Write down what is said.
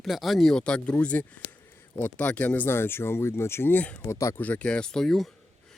А ні, отак, друзі. Отак, я не знаю, чи вам видно, чи ні. Отак уже як я стою.